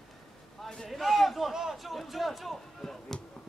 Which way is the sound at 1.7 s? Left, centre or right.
Centre.